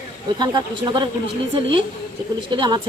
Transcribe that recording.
ওইখানকার কৃষ্ণনগরের পুলিশ নিয়েছে, নিয়ে সে পুলিশকে নিয়ে আমার।